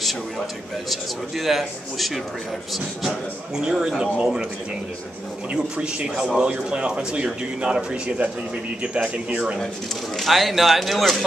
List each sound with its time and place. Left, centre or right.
0.8 s a man's voice: centre
3.5 s a man's voice: centre
5.5 s a man's voice: right
10.1 s a man's voice: centre